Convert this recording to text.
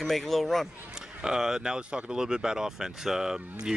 Make a little run. Now let's talk a little bit about offense. You